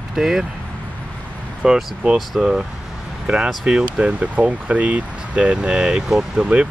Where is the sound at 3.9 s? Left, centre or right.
Right.